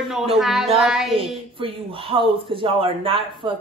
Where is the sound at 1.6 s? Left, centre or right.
Centre.